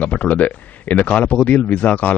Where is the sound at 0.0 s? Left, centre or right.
Left.